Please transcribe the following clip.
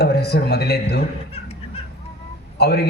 ಅವರ ಹೆಸರು ಮೊದಲೇದ್ದು. ಅವರಿಗೆ.